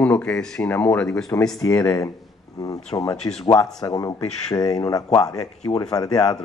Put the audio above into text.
Uno che si innamora di questo mestiere, insomma, ci sguazza come un pesce in un acquario. Ecco, chi vuole fare teatro.